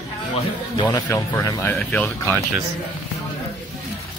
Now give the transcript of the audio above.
What? Do you want to film for him? I feel conscious.